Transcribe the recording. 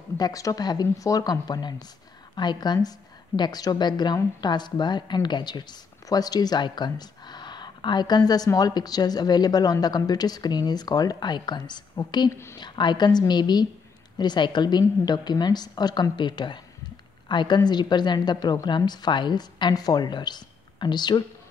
Desktop having four components: icons, desktop background, taskbar and gadgets. First is icons. Icons are small pictures available on the computer screen is called icons. Okay, icons may be recycle bin, documents or computer. Icons represent the programs, files and folders. Understood?